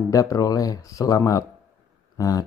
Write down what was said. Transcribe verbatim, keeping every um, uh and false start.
Anda peroleh selamat. Nah,